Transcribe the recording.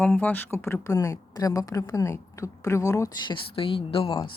Вам важко припинити, треба припинити. Тут приворот ще стоїть до вас.